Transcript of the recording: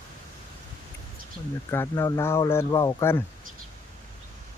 บรรยากาศหนาวๆ แล่นว่าวกัน